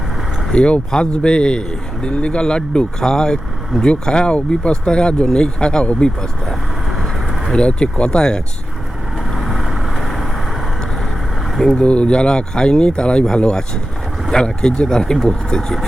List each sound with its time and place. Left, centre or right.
0.5 s speech: left
7.5 s speech: left
9.3 s vehicle: centre
11.7 s speech: left